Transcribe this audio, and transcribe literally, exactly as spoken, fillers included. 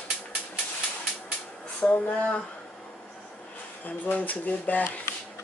So now I'm going to get back.